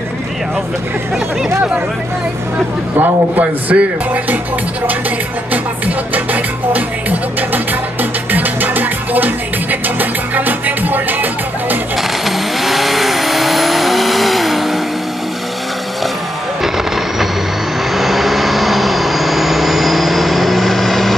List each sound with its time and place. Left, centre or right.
3.0 s speech: right
6.1 s music: right
12.3 s vehicle: centre
16.6 s vehicle: centre